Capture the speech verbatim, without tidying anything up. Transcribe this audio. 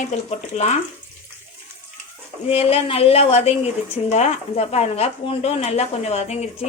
தூள் போட்டுக்கலாம். இதெல்லாம் நல்லா வதங்கிடுச்சுங்க. இந்த பாருங்க, பூண்டும் நல்லா கொஞ்சம் வதங்கிடுச்சு.